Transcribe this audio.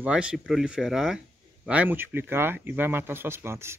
Vai se proliferar, vai multiplicar e vai matar suas plantas.